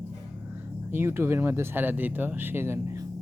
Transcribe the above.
ইউটিউবের মধ্যে ছাড়া দিই তো সেই জন্য।